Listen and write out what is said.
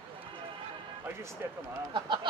I just stick them on.